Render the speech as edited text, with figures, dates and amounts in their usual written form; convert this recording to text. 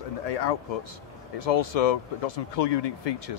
And 8 outputs, it's also got some cool unique features.